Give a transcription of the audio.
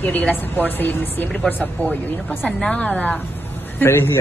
Y gracias por seguirme siempre y por su apoyo. Y no pasa nada. Feliz día.